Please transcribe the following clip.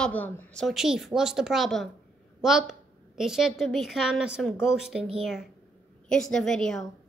Problem. So Chief, what's the problem? Well, they said to be kind of some ghost in here. Here's the video.